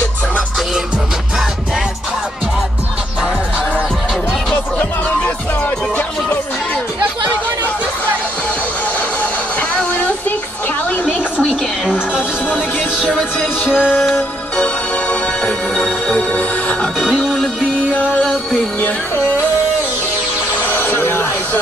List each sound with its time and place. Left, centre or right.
9.2 s music: left
13.7 s music: centre
14.6 s music: left
20.6 s a sound: left